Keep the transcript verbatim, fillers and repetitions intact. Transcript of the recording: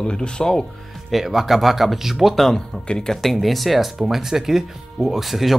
Luz do sol, é, acaba, acaba desbotando. Eu creio que a tendência é essa. Por mais que isso aqui seja.